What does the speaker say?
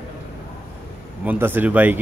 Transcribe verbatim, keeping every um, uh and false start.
মুনতাসির ভাই।